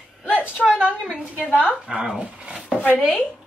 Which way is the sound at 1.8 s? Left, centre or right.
Centre.